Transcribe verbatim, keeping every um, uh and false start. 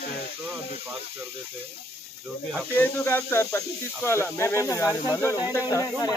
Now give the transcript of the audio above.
तो अभी पास कर देते हैं जो भी। కేసు కాదు సార్, ప్రతి తీసుకోవాలా మేమేమి అది మనలో ఉంటే సార్.